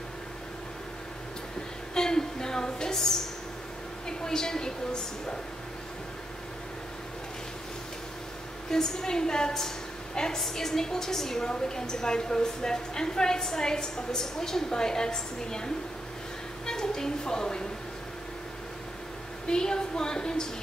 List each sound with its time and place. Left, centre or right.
2.0 s a sound: centre
4.2 s a woman's voice: centre
8.6 s a woman's voice: centre
19.4 s a woman's voice: centre